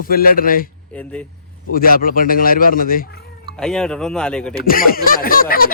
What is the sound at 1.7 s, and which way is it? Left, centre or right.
Speech, left.